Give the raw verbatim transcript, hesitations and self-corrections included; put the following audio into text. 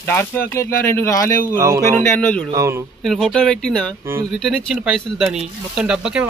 Dark chocolate లా రెండు రాలేవు, open ఉండే అన్నో చూడు. అవును. నేను ఫోటో పెట్టినా, రిటర్న్ ఇచ్చిన పైసలు దాని మొత్తం డబ్బకే.